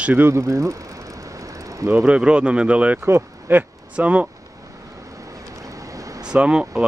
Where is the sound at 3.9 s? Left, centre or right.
Right.